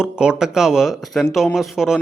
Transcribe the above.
Kottakkavu saint Thomas Forane.